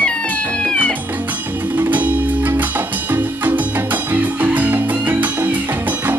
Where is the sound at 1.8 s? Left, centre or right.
Right.